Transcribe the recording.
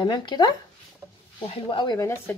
تمام كده، وحلو قوي يا بنات.